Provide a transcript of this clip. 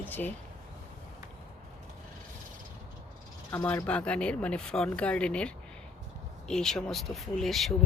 যে আমার বাগানের মানে ফ্রন্ট গার্ডেনের এই সমস্ত ফুলের।